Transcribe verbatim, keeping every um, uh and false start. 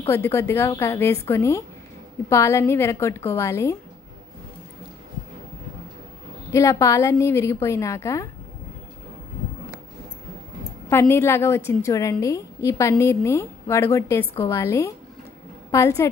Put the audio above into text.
కొద్ది కొద్దిగా వేసుకొని ఈ పాలన్నీ విరగొట్టుకోవాలి. ఇలా పాలన్నీ విరిగిపోయినాక పన్నీర్ లాగా వచ్చింది చూడండి. ఈ పన్నీర్ని వడగొట్టేసుకోవాలి. పల్చ.